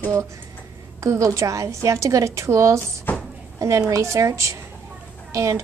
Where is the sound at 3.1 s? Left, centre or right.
Left.